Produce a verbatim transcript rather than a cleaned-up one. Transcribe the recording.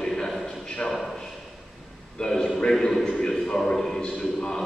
We have to challenge those regulatory authorities who are